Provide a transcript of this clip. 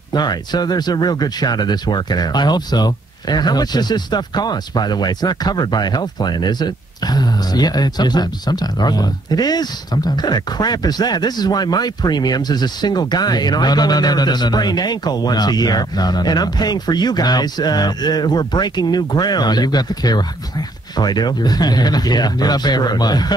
All right, so there's a real good shot of this working out. I hope so. And how much does this stuff cost, by the way? It's not covered by a health plan, is it? Yeah, sometimes. Ours was. It is? Sometimes. What kind of crap is that? This is why my premiums as a single guy, you know, I go in there with a sprained ankle once a year, and I'm paying for you guys who are breaking new ground. No, you've got the K-Rock plan. Oh, I do? You're not paying very much.